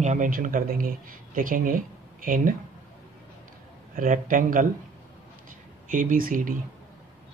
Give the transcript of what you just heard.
यहाँ मेंशन कर देंगे, लिखेंगे in rectangle ABCD।